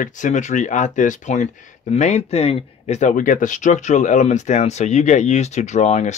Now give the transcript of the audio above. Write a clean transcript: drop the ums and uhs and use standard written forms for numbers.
Symmetry at this point. The main thing is that we get the structural elements down so you get used to drawing a